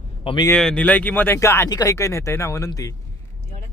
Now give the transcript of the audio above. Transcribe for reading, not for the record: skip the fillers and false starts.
मी निलय की मग त्यांका आणि काही काही नेतय ना म्हणून ती.